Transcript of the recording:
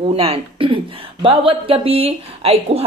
Unan. Bawat gabi ay kuha.